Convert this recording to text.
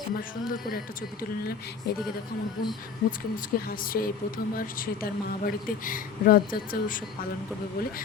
আমার সুন্দর করে একটা ছবি তুলে নিলাম। এদিকে দেখো আমার বোন মুচকে মুচকে হাসছে, এই প্রথমবার সে তার মা বাড়িতে রথযাত্রা উৎসব পালন করবে বলে।